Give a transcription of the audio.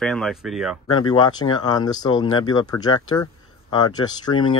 Vanlife video. We're going to be watching it on this little Nebula projector, just streaming